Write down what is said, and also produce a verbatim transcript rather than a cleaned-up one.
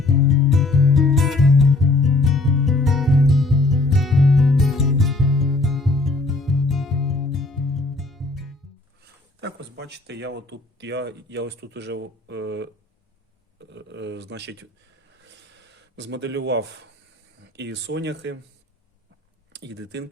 Так, ось бачите, я отут, я, я ось тут уже е, е, значить, змоделював і соняхи, і дитинка.